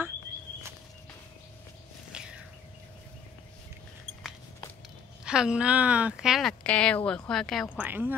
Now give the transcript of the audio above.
Thân nó khá là cao và khoa cao khoảng.